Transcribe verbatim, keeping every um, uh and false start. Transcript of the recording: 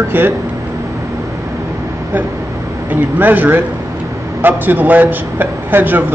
Kit and you'd measure it up to the ledge hedge of the